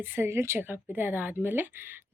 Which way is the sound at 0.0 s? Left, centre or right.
Right.